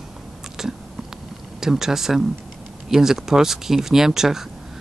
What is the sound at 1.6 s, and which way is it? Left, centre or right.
Speech, centre.